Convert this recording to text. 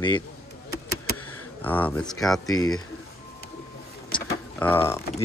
Neat. It's got the